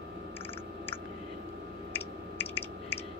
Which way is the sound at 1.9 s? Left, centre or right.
Centre.